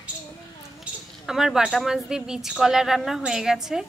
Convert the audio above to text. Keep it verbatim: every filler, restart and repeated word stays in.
আমার বাটা মাছ দিয়ে বীজ কলা রান্না হয়ে গেছে।